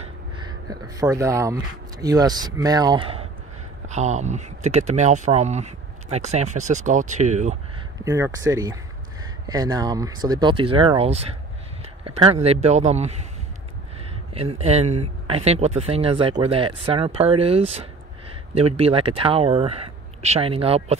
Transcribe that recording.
For the U.S. mail, to get the mail from like San Francisco to New York City. And so they built these arrows. Apparently they build them, and I think what the thing is, like where that center part is, there would be like a tower shining up with